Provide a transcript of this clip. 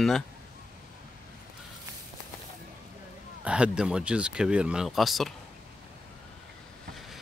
هدموا جزء كبير من القصر.